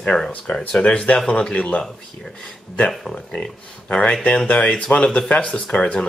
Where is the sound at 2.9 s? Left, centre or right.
Centre.